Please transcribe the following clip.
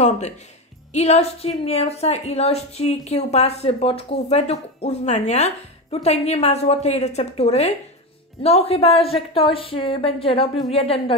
Ilości mięsa, ilości kiełbasy, boczku według uznania. Tutaj nie ma złotej receptury. No chyba, że ktoś będzie robił 1 do